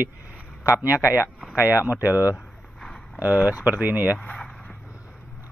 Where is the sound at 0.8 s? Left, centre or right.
Right.